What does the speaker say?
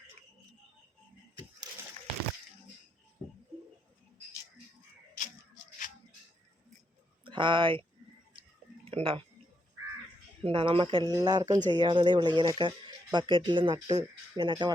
Hi, കണ്ടോ കണ്ടോ, നമുക്കെല്ലാവർക്കും ചെയ്യാവുന്നതേ ഉള്ളൂ. ഇങ്ങനെയൊക്കെ ബക്കറ്റിൽ നട്ട് ഇങ്ങനെയൊക്കെ.